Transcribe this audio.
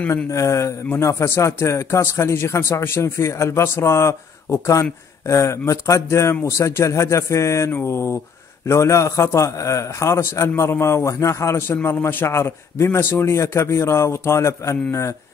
من منافسات كاس خليجي 25 في البصرة، وكان متقدم وسجل هدفين، ولولا خطأ حارس المرمى، وهنا حارس المرمى شعر بمسؤولية كبيرة وطالب أن.